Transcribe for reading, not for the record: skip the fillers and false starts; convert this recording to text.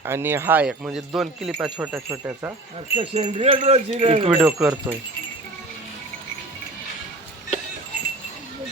आणि हा एक, म्हणजे दोन क्लिपा छोट्या छोट्याचा एक व्हिडिओ करतोय.